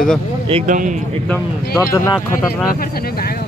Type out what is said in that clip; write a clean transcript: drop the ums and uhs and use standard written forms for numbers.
एकदम एकदम दर्दनाक, खतरनाक।